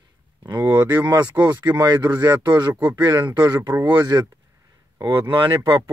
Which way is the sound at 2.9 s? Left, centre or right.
Right.